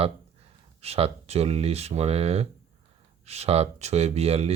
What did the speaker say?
7 47 মানে 7 6 42।